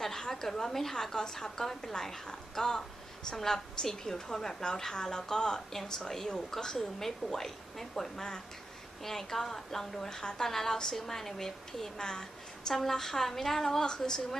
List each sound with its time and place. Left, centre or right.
0.0 s a woman's voice: centre
9.9 s a woman's voice: left
12.0 s a woman's voice: left
12.7 s a woman's voice: centre
13.8 s a woman's voice: left